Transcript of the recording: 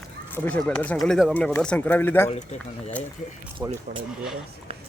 અભિષેકભાઈ દર્શન કરી લીધા, તમને પણ દર્શન કરાવી લીધા. પોલીસ સ્ટેશને જઈએ છીએ, પોલીસ વાળા બોલાવે.